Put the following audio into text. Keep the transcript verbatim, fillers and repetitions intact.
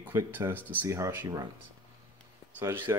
Quick test to see how she runs. So as you see, I